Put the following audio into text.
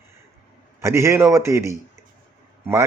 15వ తేదీ.